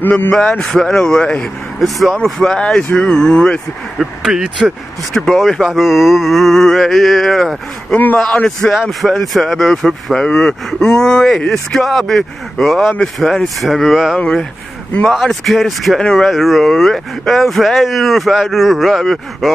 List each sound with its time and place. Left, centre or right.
0.0 s a sound: left
0.3 s speech: centre
1.8 s speech: centre
4.0 s speech: centre
5.1 s speech: centre
9.0 s speech: centre
14.1 s speech: centre
15.0 s speech: centre